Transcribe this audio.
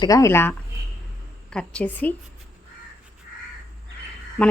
ఇలా కట్ చేసి.